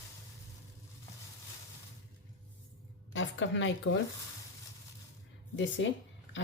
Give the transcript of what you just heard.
Half cup নাইকল দিছি।